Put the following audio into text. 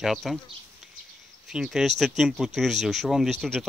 Fiindcă este timpul târziu și vom distruge.